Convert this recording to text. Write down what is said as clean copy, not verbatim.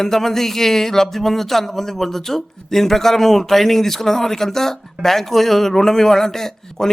ఎంతమందికి లబ్ధి పొందొచ్చు అంతమంది పొందొచ్చు. దీని ప్రకారం ట్రైనింగ్ తీసుకున్న వారికంతా బ్యాంకు రుణం ఇవ్వాలంటే కొన్ని.